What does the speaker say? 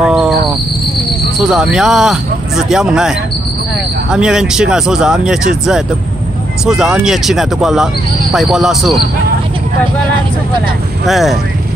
ꓞꓳ ꓤ ꓮ ꓟꓬꓹ ꓜꓲꓼ ꓔꓬ ꓟ ꓥ꓿ ꓮ ꓟꓬ ꓛꓲ ꓥ ꓞꓳ ꓤ ꓮ ꓟꓬ ꓛꓲ ꓜꓲꓼ ꓞꓳ ꓤ ꓮ ꓟꓬ ꓛꓲ ꓥ ꓔ ꓗꓪ ꓡ ꓑꓮꓲ ꓗꓪ ꓡ ꓢꓴ.